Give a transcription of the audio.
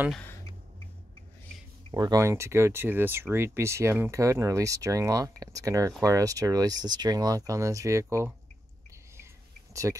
We're going to go to this read BCM code and release steering lock. It's going to require us to release the steering lock on this vehicle to